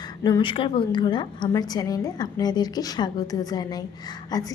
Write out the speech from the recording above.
নমস্কার বন্ধুরা, আমার চ্যানেলে আপনাদেরকে স্বাগত জানাই। আজকে।